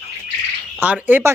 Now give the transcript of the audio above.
আর এই।